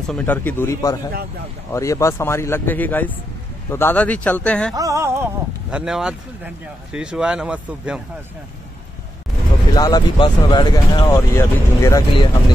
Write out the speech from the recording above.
500 metre की दूरी पर है और ये बस हमारी लग गई है गाइस। तो दादाजी चलते हैं, धन्यवाद। श्री शिवाय नमस्तुभ्यम। तो फिलहाल अभी बस में बैठ गए हैं और ये अभी जुंगेरा के लिए हम।